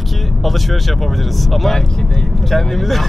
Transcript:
Ki alışveriş yapabiliriz ama Belki değil. Kendimizi.